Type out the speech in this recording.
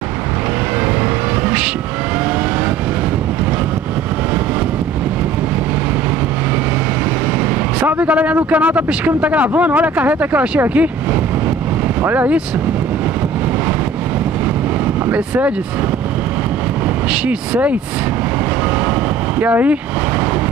Oxi. Salve, galerinha do canal, tá piscando, tá gravando. Olha a carreta que eu achei aqui. Olha isso. A Mercedes X6. E aí?